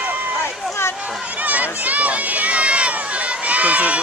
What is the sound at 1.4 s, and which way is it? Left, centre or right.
Run, right.